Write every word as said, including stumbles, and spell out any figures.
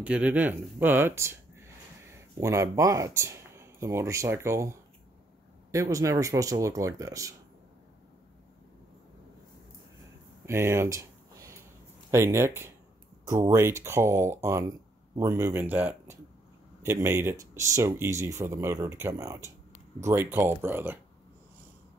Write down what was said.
Get it in. But when I bought the motorcycle, it was never supposed to look like this. And hey, Nick, great call on removing that. It made it so easy for the motor to come out. Great call, brother.